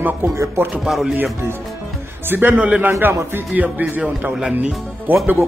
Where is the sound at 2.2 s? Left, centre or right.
Right.